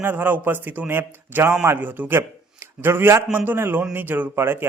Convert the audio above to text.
દ્વારા ઉપસ્થિતોને જણાવવામાં આવ્યું હતું કે જરૂરિયાતમંદોને લોનની જરૂર પડે ત્યારે.